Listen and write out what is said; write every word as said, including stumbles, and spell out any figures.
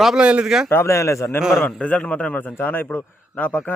Problem ఏం లేదుగా? Problem ఏం లేదు sir. Number one result మాత్రం నెంబర్ సార్. చాలా ఇప్పుడు నా పక్కన.